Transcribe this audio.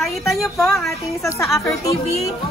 Nakita niyo po ang ating isa sa Aker TV.